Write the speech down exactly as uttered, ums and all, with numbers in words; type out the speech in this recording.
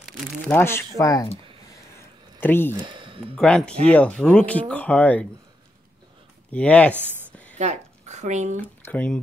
Flash Fan. Three. Grant Hill. Rookie card. Yes. Got cream. Cream.